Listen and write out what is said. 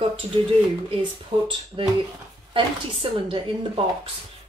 Got to do is put the empty cylinder in the box.